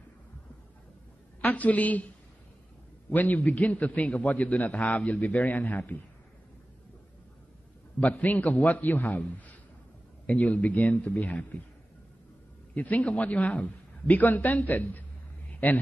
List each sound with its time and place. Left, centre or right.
1.4 s a man's voice: left
3.1 s a man's voice: left
8.0 s a man's voice: left
12.7 s a man's voice: left
15.5 s a sound: left